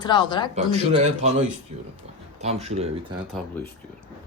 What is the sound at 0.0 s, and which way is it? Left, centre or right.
Speech, centre.